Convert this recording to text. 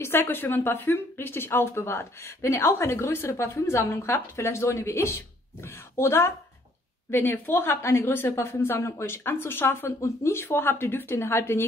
Ich zeige euch, wie man Parfüm richtig aufbewahrt. Wenn ihr auch eine größere Parfümsammlung habt, vielleicht so eine wie ich, oder wenn ihr vorhabt, eine größere Parfümsammlung euch anzuschaffen und nicht vorhabt, die Düfte innerhalb der